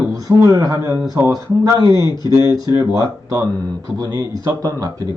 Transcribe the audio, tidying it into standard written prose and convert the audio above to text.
우승을 하면서 상당히 기대치를 모았던 부분이 있었던 마필이거든요.